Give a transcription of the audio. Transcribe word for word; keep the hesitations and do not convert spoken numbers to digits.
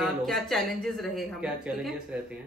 क्या चैलेंजेस रहे हमें, क्या चैलेंजेस रहते हैं।